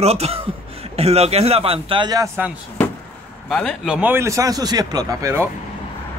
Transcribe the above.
Roto en lo que es la pantalla Samsung, ¿vale? Los móviles Samsung sí explotan, pero